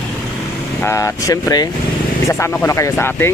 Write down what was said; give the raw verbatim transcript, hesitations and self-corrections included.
At syempre, isasama ko na kayo sa ating